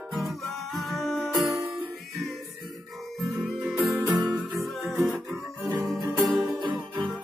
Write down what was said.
Tuan di sini tersenyum.